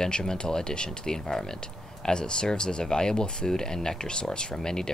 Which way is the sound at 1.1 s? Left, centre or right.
Centre.